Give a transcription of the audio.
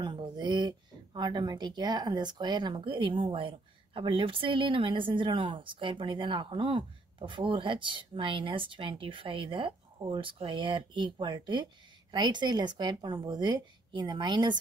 பண்ணும்போது ஆட்டோமேட்டிக்காக அந்த ஸ்கொயர் நமக்கு ரிமூவ் ஆயிரும். அப்போ லெஃப்ட் சைட்லேயே நம்ம என்ன செஞ்சிடணும்? ஸ்கொயர் பண்ணி தானே ஆகணும். இப்போ 4h minus 25 the whole square equal to right சைடில் ஸ்கொயர் பண்ணும்போது இந்த மைனஸ்.